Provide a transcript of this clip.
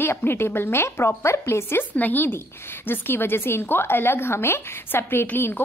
अपने टेबल में proper places नहीं दी, जिसकी वजह से इनको अलग हमें सेपरेटली इनको।